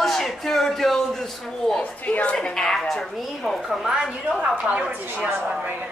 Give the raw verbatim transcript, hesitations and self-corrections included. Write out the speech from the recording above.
Bullshit, tear down this wall. He was an actor, mijo. Come on, you know how politicians are.